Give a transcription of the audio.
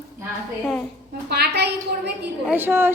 হ্যাঁ। পাটা ই করবে কি করে? এসো।